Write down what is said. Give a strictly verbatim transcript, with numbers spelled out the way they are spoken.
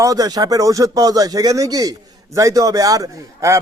পাওয়া যায়, সাপের ঔষধ পাওয়া যায়, সেখানে কি যাইতে হবে। আর।